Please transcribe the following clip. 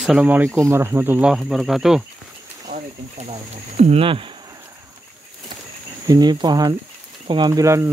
Assalamualaikum warahmatullahi wabarakatuh. Waalaikumsalam. Nah, ini pengambilan